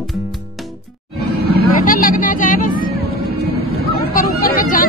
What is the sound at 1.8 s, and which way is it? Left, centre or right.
Music, left.